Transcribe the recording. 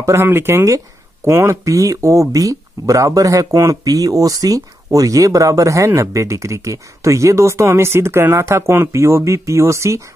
पर हम लिखेंगे कोण POB बराबर है कोण POC और ये बराबर है 90 डिग्री के। तो ये दोस्तों हमें सिद्ध करना था कोण POB POC।